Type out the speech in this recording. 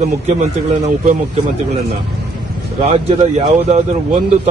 ಮುಖ್ಯಮಂತ್ರಿಗಳನ್ನ, ಉಪಮುಖ್ಯಮಂತ್ರಿಗಳನ್ನ ರಾಜ್ಯದ ಯಾವುದಾದರೂ ಒಂದು.